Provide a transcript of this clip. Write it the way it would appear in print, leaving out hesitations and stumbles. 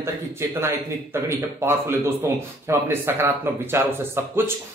अंदर की चेतना इतनी तगड़ी है, पावरफुल है दोस्तों, हम अपने सकारात्मक विचारों से सब कुछ।